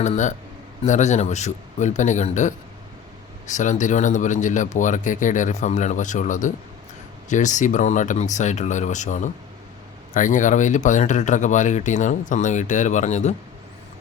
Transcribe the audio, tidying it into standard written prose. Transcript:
കാണുന്ന നിറജന പശു വിൽപ്പനയ്ക്കുണ്ട്. സ്ഥലം തിരുവനന്തപുരം ജില്ല പൂവാർ KK dairy ഫാമിലാണ് പശു ഉള്ളത്. ജേഴ്സി ബ്രൗൺ ആയിട്ട് മിക്സ് ആയിട്ടുള്ള ഒരു പശുവാണ്. കഴിഞ്ഞ കറവയിൽ 18 ലിറ്ററൊക്കെ പാല് കിട്ടിയെന്നാണ് തന്ന വീട്ടുകാർ പറഞ്ഞത്.